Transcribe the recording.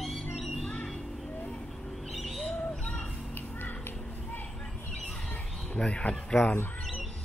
ໄດ້ຫັດປານ.